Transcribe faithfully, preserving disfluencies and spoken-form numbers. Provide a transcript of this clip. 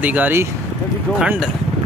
अधिकारी खंड।